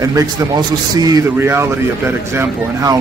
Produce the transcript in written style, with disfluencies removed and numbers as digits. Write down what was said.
And makes them also see the reality of that example and how